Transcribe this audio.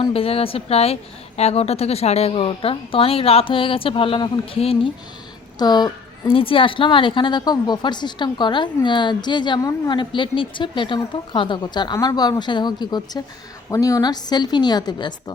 বেজে গেছে প্রায় 11টা থেকে 11:30, তো অনেক রাত হয়ে গেছে, ভাবলাম এখন খেয়ে নিই। তো নিচে আসলাম, আর এখানে দেখো বফার সিস্টেম করা, যে যেমন মানে প্লেট নিচ্ছে প্লেটের মতো খাওয়া দাওয়া করছে। আর আমার বরমশাই দেখো কী করছে, উনি ওনার সেলফি নেওয়াতে ব্যস্ত।